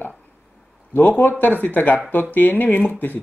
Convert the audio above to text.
ලෝකෝත්තර සිත ගත්තොත් තියෙන්නේ විමුක්ති සිත.